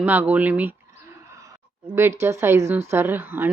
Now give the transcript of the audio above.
मागवली मी बेडच्या साईजनुसार. आणि.